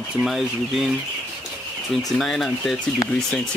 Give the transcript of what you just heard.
Optimized within 29 and 30 degrees centigrade.